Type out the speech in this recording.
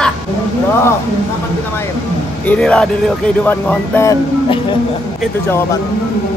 Bro, kapan kita main? Inilah the real kehidupan konten. Itu jawabannya.